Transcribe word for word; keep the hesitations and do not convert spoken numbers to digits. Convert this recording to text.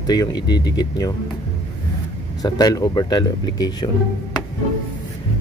Ito yung ididikit nyo sa tile over tile application.